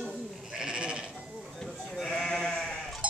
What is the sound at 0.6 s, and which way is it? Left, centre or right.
Sheep, centre.